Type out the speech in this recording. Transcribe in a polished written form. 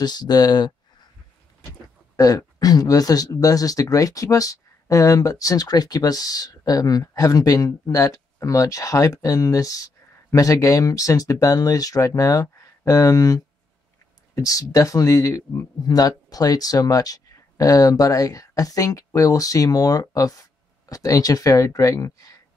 The versus the Gravekeepers. But since Gravekeepers haven't been that much hype in this metagame since the ban list right now, it's definitely not played so much. But I think we will see more of the Ancient Fairy Dragon.